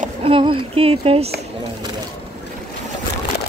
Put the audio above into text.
Oh, kiitos.